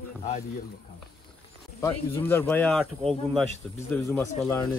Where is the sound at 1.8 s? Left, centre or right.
Centre.